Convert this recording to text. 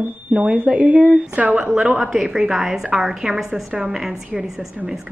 Noise that you hear. So little update for you guys. Our camera system and security system is